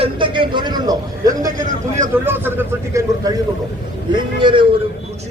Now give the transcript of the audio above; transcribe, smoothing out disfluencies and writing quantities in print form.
എന്തെങ്കിലും തൊഴിലുണ്ടോ? എന്തെങ്കിലും ഒരു പുതിയ തൊഴിലവസരങ്ങൾ സൃഷ്ടിക്കാൻ ഇവിടെ കഴിയുന്നുണ്ടോ? ഇങ്ങനെ ഒരു കൃഷി.